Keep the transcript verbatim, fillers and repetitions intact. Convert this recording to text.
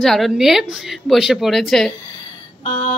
ঝাড়ন নিয়ে বসে পড়েছে।